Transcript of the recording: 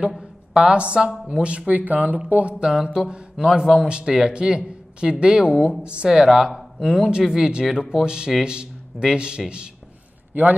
Passa multiplicando, portanto, nós vamos ter aqui que du será 1 dividido por x dx. E olha